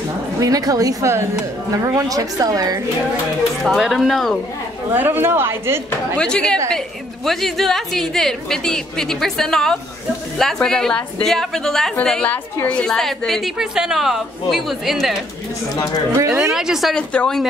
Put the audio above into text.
Lena Khalifa, the #1 chip seller. Let them know. Let them know I did. What'd you get? What'd you do last year? You did 50% off. Last for the last day. Yeah, for the last day. For the last period. last She said day. 50% off. We was in there. Really? And then I just started throwing them.